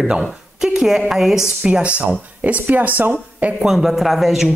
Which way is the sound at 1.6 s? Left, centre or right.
Centre.